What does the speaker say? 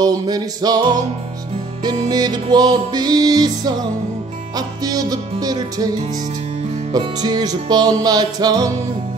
So many songs in me that won't be sung. I feel the bitter taste of tears upon my tongue.